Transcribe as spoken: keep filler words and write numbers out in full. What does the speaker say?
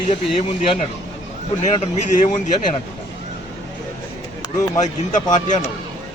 BJP ఏముంది అన్నాడు. ఇప్పుడు నేను అంటాను, మీది ఏముంది అని నేను అంటున్నాను. ఇప్పుడు మాది గింత పార్టీ అన్నావు.